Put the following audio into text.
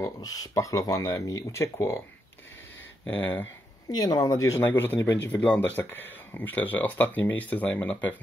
Szpachlowane mi uciekło. Nie no, mam nadzieję, że najgorzej to nie będzie wyglądać. Tak myślę, że ostatnie miejsce zajmę na pewno.